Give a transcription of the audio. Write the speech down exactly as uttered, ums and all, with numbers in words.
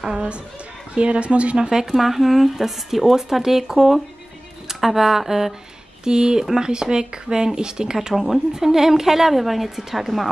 Aus. Hier, das muss ich noch wegmachen. Das ist die Osterdeko. Aber äh, die mache ich weg, wenn ich den Karton unten finde im Keller. Wir wollen jetzt die Tage mal